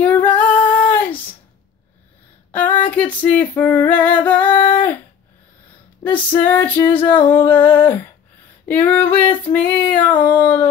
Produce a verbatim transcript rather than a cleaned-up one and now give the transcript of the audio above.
Your eyes, I could see forever. The search is over. You were with me all.